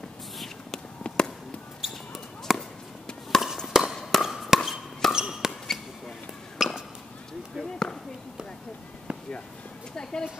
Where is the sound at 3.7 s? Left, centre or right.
Centre.